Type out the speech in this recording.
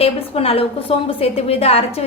Table spoon அளவுக்கு சோம்பு சேர்த்து விழுத அரைச்சி.